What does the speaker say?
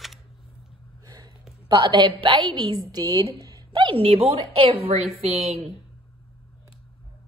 But their babies did. They nibbled everything.